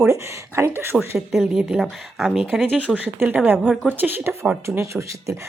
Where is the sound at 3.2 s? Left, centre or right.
Right.